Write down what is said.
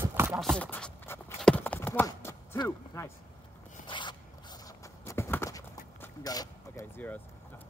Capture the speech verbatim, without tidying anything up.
Got it. One, two, nice. You got it. Okay, zeros.